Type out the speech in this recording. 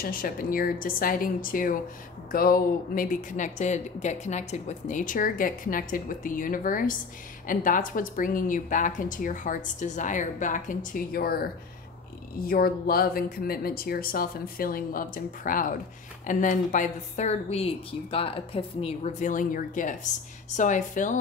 Relationship, and you're deciding to go maybe get connected with nature, get connected with the universe. And that's what's bringing you back into your heart's desire, back into your love and commitment to yourself and feeling loved and proud. And then by the third week, you've got Epiphany, revealing your gifts. So I feel